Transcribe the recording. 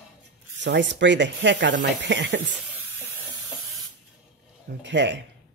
So I spray the heck out of my pans. Okay.